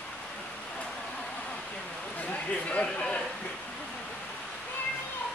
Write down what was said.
Came running in.